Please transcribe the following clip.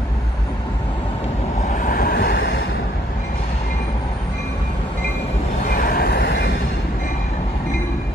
(no speech)